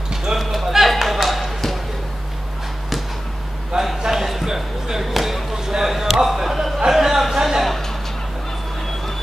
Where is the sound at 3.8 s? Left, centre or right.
Centre.